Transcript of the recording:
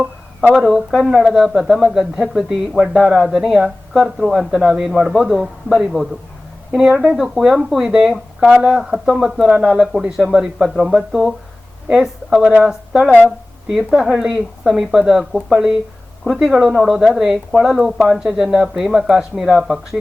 ಅವರು ಕನ್ನಡದ ಪ್ರಥಮ ಗದ್ಯ ಕೃತಿ ವಡ್ಡಾರಾಧನೆಯ ಕರ್ತೃ ಅಂತ ನಾವೇನು ಮಾಡ್ಬೋದು, ಬರಿಬೋದು. ಇನ್ನು ಎರಡನೇದು ಕುವೆಂಪು ಇದೆ. ಕಾಲ 1904 ಡಿಸೆಂಬರ್ 29. ಎಸ್ ಅವರ ಸ್ಥಳ ತೀರ್ಥಹಳ್ಳಿ ಸಮೀಪದ ಕುಪ್ಪಳಿ. ಕೃತಿಗಳು ನೋಡೋದಾದ್ರೆ ಕೊಳಲು ಪಾಂಚಜನ್ಯ, ಪ್ರೇಮ ಕಾಶ್ಮೀರ, ಪಕ್ಷಿ.